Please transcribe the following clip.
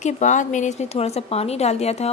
उसके बाद मैंने इसमें थोड़ा सा पानी डाल दिया था।